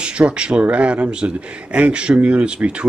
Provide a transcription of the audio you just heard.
Structure of atoms, the angstrom units between.